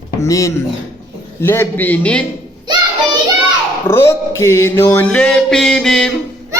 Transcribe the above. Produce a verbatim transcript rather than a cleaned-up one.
നിൻ ലബിനിൻ റുക്കിനു ലബിനിൻ.